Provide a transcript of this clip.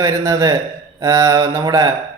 വരുന്നത് നമ്മുടെ